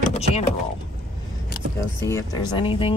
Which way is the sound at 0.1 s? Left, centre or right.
Centre.